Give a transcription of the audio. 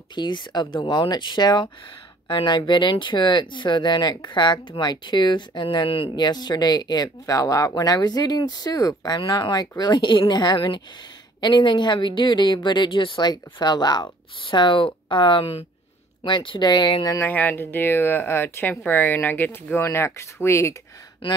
Piece of the walnut shell, and I bit into it, so then it cracked my tooth, and then yesterday it fell out when I was eating soup. I'm not like really eating having anything heavy duty, but it just like fell out. So, went today, and then I had to do a temporary, and I get to go next week. And